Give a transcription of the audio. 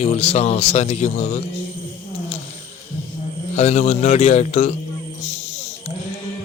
ഈ ഉത്സവം അവസാനിക്കുന്നത്. അതിന് മുന്നോടിയായിട്ട്.